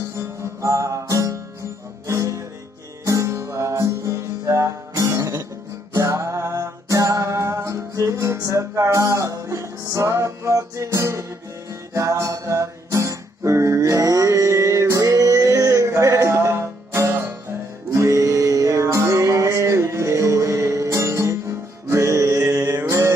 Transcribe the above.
Telah memiliki wanita yang cantik sekali seperti bidadari. W W W W W.